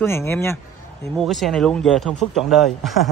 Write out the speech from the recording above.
Cửa hàng em nha. Thì mua cái xe này luôn về thơm phức trọn đời.